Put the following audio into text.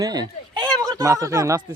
মাছ আছে, নাচতেছে।